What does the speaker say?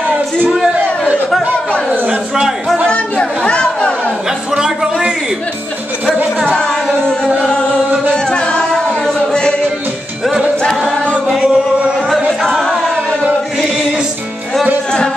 To every purpose. That's right. Under heaven. That's what I believe. The time of love, the time of hate, the time of war, the time of peace, the time.